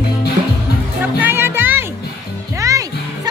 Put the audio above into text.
Sapnaya, day! Day!